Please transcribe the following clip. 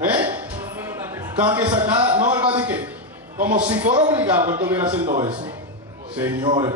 ¿Eh? Cambia esa cara. No, él va a decir que, como si fuera obligado que estuviera haciendo eso. Señores.